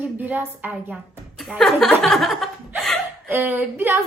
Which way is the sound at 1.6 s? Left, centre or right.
Centre.